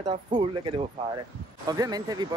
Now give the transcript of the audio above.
Full che devo fare. Ovviamente vi porto.